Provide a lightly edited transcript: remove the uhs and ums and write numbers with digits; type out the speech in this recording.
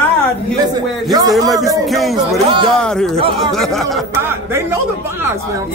Listen, He said it might be some kings, but he God here. Y'all already know the vibe. They know the vibes, man.